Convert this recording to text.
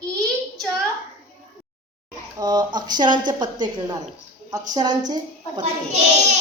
E च. अक्षरांचे पत्ते खेळणार आहे. अक्षरांचे पत्ते.